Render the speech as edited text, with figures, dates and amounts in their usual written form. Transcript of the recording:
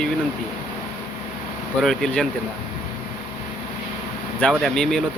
विनंती आहे परळीतील जनतेला, जाऊ द्या, मी मेलो.